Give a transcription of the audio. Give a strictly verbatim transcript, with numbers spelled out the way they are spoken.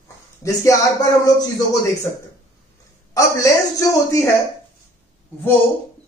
जिसके आर पर हम लोग चीजों को देख सकते हैं। अब लेंस जो होती है वो।